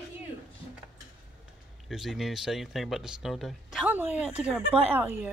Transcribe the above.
Does he need to say anything about the snow day? Tell him we have to get our butt out here.